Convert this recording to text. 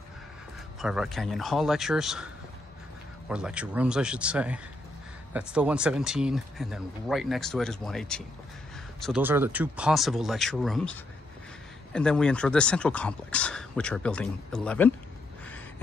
Part of our Canyon Hall lectures, or lecture rooms, I should say. That's still 117, and then right next to it is 118. So those are the two possible lecture rooms. And then we enter the central complex, which are building 11.